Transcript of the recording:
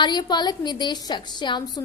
कार्यपालक निदेशक श्याम।